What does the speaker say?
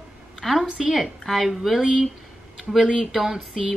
I don't see it. I really, really don't see.